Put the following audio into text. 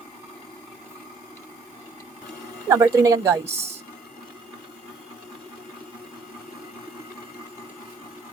Number 3 na yan, guys.